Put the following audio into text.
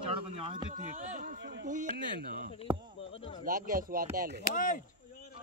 لگ گیا سواد ہے۔